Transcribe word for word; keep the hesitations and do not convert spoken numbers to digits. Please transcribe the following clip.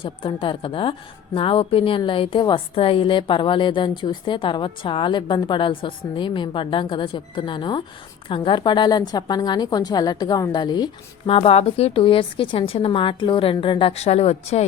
చెప్తుంటారు కదా. నా ఒపీనియన్లో అయితే వస్తాయిలే పర్వాలేదు అని చూస్తే తర్వాత చాలా ఇబ్బంది పడాల్సి వస్తుంది. మేము పడ్డాం కదా చెప్తున్నాను. కంగారు పడాలని చెప్పను కానీ కొంచెం అలర్ట్గా ఉండాలి. మా బాబుకి టూ ఇయర్స్కి చిన్న చిన్న మాటలు రెండు రెండు అక్షరాలు వచ్చాయి.